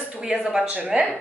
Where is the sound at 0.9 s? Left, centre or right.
Right.